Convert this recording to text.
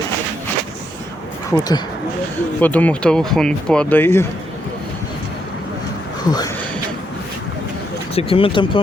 Фу ти. Подумав, телефон падає. Фух. Тільки ми там.